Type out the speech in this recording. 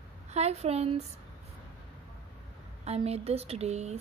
Hi friends, I made this today.